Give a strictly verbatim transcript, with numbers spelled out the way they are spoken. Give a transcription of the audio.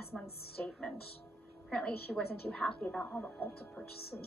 Month's statement. Apparently she wasn't too happy about all the Ulta purchases.